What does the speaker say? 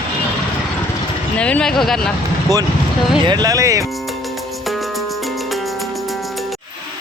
नवीन बायको करणार. कोण? तुम्ही. येड लागले.